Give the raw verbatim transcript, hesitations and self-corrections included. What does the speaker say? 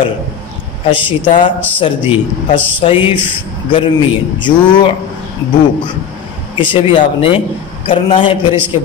अशिता सर्दी, अस्सैफ गर्मी, जू भूख। इसे भी आपने करना है। फिर इसके।